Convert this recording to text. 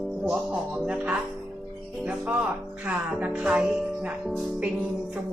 หัวหอมนะคะ แล้วก็ข่าตะไคร้นะเป็นสมุ